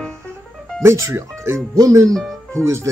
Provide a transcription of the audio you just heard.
Matriarch, a woman who is the